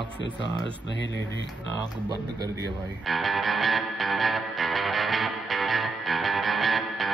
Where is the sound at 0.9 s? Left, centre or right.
Left.